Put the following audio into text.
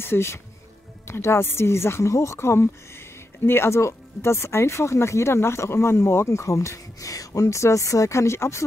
Dass die Sachen hochkommen. Nee, also, dass einfach nach jeder Nacht auch immer ein Morgen kommt. Und das kann ich absolut.